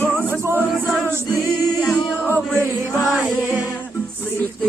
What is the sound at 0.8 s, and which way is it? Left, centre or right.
Music, right.